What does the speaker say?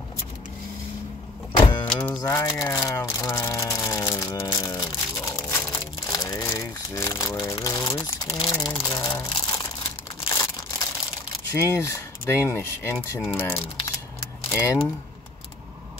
'Cause I got friends in low places where the whiskey dry. Cheese Danish Entenmann's. N.